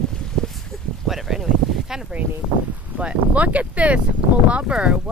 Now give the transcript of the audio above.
Whatever, anyway, it's kind of raining. But look at this blubber.